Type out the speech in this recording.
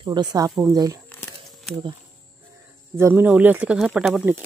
थोडं साफ होऊन जाईल. हे बघा, जमीन ओली असली का कसं पटापट निघतं.